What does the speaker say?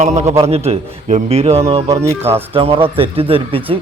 ആണെന്നൊക്കെ പറഞ്ഞിട്ട് ഗംഭീരമാണെന്നൊക്കെ പറഞ്ഞ് ഈ കസ്റ്റമറെ തെറ്റിദ്ധരിപ്പിച്ച്.